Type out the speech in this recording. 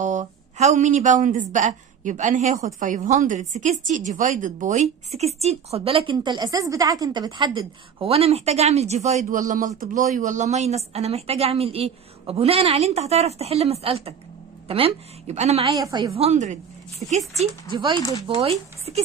How many pounds بقى؟ يبقى أنا هاخد 560 divided by 16. خد بالك انت الأساس بتاعك انت بتحدد هو أنا محتاج اعمل divide ولا multiply ولا minus، أنا محتاج اعمل إيه، وبناء عليه انت هتعرف تحل مسألتك. تمام؟ يبقى أنا معايا 560 divided by.